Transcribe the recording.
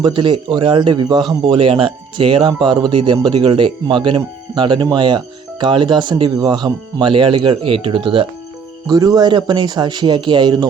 കുടുംബത്തിലെ ഒരാളുടെ വിവാഹം പോലെയാണ് ജയറാം പാർവതി ദമ്പതികളുടെ മകനും നടനുമായ കാളിദാസന്റെ വിവാഹം മലയാളികൾ ഏറ്റെടുത്തത്. ഗുരുവായൂരപ്പനെ സാക്ഷിയാക്കിയായിരുന്നു.